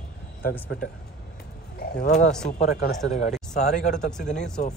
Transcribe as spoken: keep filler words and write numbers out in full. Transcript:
ತೆಗಿಸ್ಬಿಟ್ಟೆ. ಇವಾಗ ಸೂಪರಾಗಿ ಕಾಣಿಸ್ತಿದೆ ಗಾಡಿ. ಸಾರಿ ಗಾಡಿ ತೆಗ್ಸಿದ್ದೀನಿ. ಸೊ.